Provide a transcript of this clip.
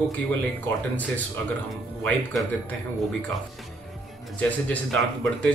केवल एक कॉटन से अगर हम वाइप कर देते हैं वो भी काफ़ी। जैसे जैसे दांत बढ़ते